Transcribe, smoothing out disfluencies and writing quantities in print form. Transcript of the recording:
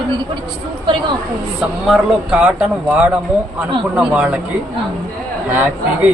ఇది కూడా సూపర్ గా ఆఫర్. సమ్మర్ లో కాటన్ వాడము అనుకున్న వాళ్ళకి హ్యాపీగా.